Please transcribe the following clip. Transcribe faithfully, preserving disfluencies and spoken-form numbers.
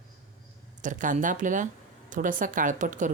तर कांदा आपल्याला थोडासा काळपट करून.